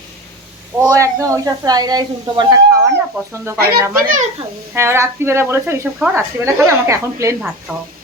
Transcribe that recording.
ও একদম ওইসব fried rice উল্টো পাল্টা খাওয়ার না পছন্দ করে না, মানে হ্যাঁ, রাত্রিবেলা বলেছে ওইসব খাওয়া রাত্রিবেলা খাবে, আমাকে এখন প্লেন ভাত খাওয়া।